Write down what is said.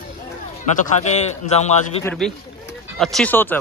मैं तो खा के जाऊंगा आज भी, फिर भी अच्छी सोच है।